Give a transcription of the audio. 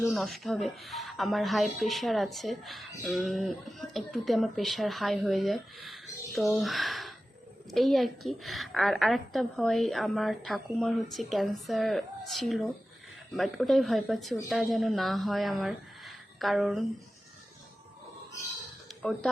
নষ্ট হবে। আমার হাই প্রেশার আছে, একটুতে আমার প্রেশার হাই হয়ে যায়। তো এই আর কি। আর আরেকটা ভয়, আমার ঠাকুমার হচ্ছে ক্যান্সার ছিল, বাট ওটাই ভয় পাচ্ছি, ওটা যেন না হয় আমার, কারণ ওটা।